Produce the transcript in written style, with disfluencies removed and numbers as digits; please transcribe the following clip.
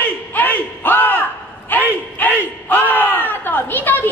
と三度。